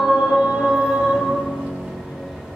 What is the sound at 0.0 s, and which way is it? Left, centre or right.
Music, centre.